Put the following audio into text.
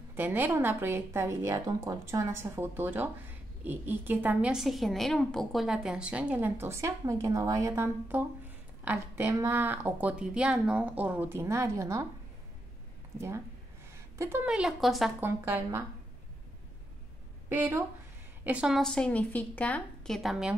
Tener una proyectabilidad, un colchón hacia el futuro y que también se genere un poco la atención y el entusiasmo y que no vaya tanto al tema o cotidiano o rutinario, ¿no? ¿Ya? Te tomes las cosas con calma, pero eso no significa que también